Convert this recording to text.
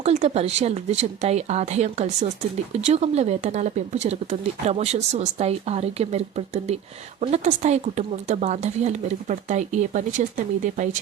ప్రముఖులతో పరిచయాలు వృద్ధి చెందుతాయి. ఆదాయం కలిసి వస్తుంది. ఉద్యోగంలో వేతనాల పెంపు జరుగుతుంది. ప్రమోషన్స్ వస్తాయి. ఆరోగ్యం మెరుగుపడుతుంది. ఉన్నత స్థాయి కుటుంబంతో బాంధవ్యాలు మెరుగుపడతాయి. ఏ పని చేసినా మీదే పై.